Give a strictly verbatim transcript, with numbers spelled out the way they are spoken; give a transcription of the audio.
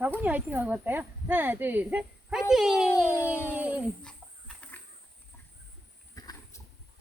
바구니 화이팅 하고 갈까요? 하나, 둘, 셋, 화이팅!